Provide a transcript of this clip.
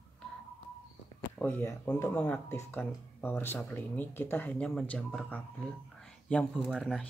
Oh iya, untuk mengaktifkan power supply ini kita hanya menjumper kabel yang berwarna